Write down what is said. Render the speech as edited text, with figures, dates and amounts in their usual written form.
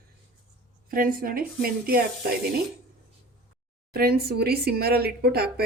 Friends ನೋಡಿ, ಮೆಂತ್ಯ ಹಾಕ್ತಾಯಿದ್ದೀನಿ. ಫ್ರೆಂಡ್ಸ್, ಉರಿ ಸಿಮ್ಮರಲ್ಲಿ ಇಟ್ಬಿಟ್ಟು ಹಾಕ್ಬೇಕು.